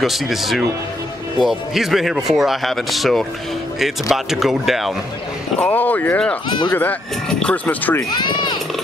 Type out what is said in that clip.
Go see the zoo. Well, he's been here before, I haven't, so it's about to go down. Oh yeah, look at that Christmas tree.